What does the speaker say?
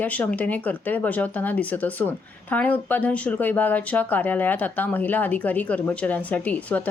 क्षमतेने कर्तव्य बजावताना दिसत असून ठाणे उत्पादन शुल्क विभागाच्या कार्यालयात आता महिला अधिकारी कर्मचाऱ्यांसाठी स्वतंत्र.